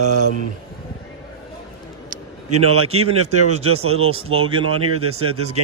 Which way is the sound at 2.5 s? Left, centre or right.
Right.